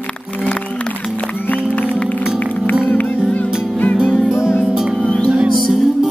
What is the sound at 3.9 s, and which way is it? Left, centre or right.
Music, centre.